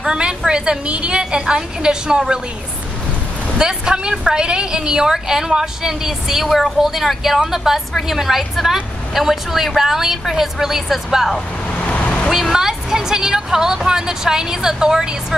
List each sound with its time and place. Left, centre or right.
0.0 s a woman's voice: centre
3.5 s a woman's voice: centre
11.7 s vehicle: left
12.3 s a woman's voice: centre